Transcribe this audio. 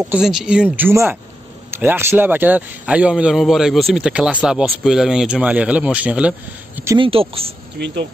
9-iyun juma. Yaxshilab akalar, ayyominglar muborak bo'lsin. Bitta klasslar bosib qo'yinglar menga jumalik qilib, moshina qilib. 2009. 2009.